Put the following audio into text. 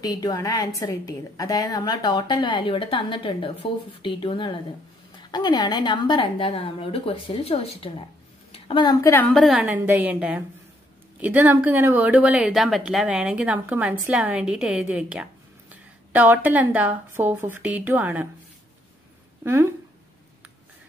52 ആണ് ആൻസർ കിട്ടിയത്. അതായത് നമ്മൾ ടോട്ടൽ വാല്യൂ ഇവിടെ തന്നിട്ടുണ്ട് 452 എന്നുള്ളത്. അങ്ങനെയാണ് നമ്പർ എന്താണെന്നാണ് നമ്മളോട് ക്വസ്റ്റ്യനിൽ ചോദിച്ചിട്ടുള്ളത്. അപ്പൊ നമുക്ക് നമ്പർ കാണാൻ എന്താ ചെയ്യണ്ടേ? ഇത് നമുക്കിങ്ങനെ വേർഡ് പോലെ എഴുതാൻ പറ്റില്ല, വേണമെങ്കിൽ നമുക്ക് മനസ്സിലാവാൻ വേണ്ടിയിട്ട് എഴുതി വെക്കാം. ടോട്ടൽ എന്താ? 452 ആണ്.